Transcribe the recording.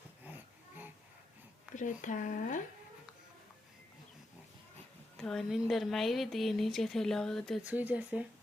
પ્રથા તો નીંદરમાં આવી હતી, નીચે થયેલા હવે તો સૂઈ જશે.